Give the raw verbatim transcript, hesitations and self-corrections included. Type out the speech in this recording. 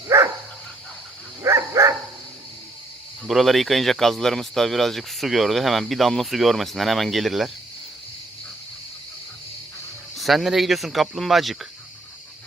Buraları yıkayınca kazlarımız tabi birazcık su gördü. Hemen bir damla su görmesinler, hemen gelirler. Sen nereye gidiyorsun kaplumbağacık?